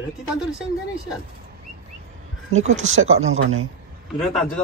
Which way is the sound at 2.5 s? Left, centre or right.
Right.